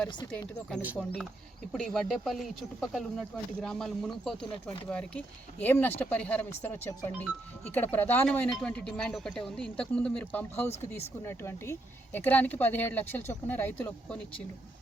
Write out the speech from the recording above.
పరిస్థితి ఏంటిదో కనుక్కోండి. ఇప్పుడు ఈ వడ్డేపల్లి ఈ చుట్టుపక్కల ఉన్నటువంటి గ్రామాలు మునిగిపోతున్నటువంటి వారికి ఏం నష్టపరిహారం ఇస్తారో చెప్పండి. ఇక్కడ ప్రధానమైనటువంటి డిమాండ్ ఒకటే ఉంది. ఇంతకుముందు మీరు పంప్ హౌస్కి తీసుకున్నటువంటి ఎకరానికి 17 లక్షల చొప్పున రైతులు ఒప్పుకొని ఇచ్చిండ్రు.